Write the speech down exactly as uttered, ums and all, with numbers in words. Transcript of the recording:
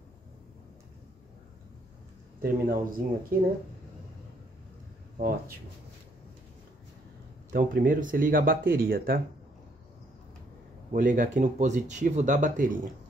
Terminalzinho aqui, né? Ótimo. Então primeiro você liga a bateria, tá? Vou ligar aqui no positivo da bateria.